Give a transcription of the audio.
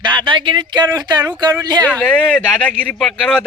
દાદાગીરી જ કરું, તારું કરું લે. એ નહીં, દાદાગીરી પણ કરવા.